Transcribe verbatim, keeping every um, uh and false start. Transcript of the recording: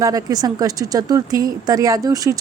अंगारकी संकष्टी चतुर्थी. तर या दिवशी.